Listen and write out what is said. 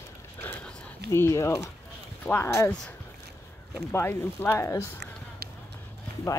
The flies, the biting flies.